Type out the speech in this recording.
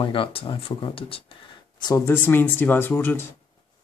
My god, I forgot it. So this means device rooted.